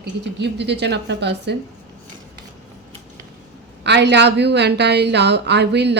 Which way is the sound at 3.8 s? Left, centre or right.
Right.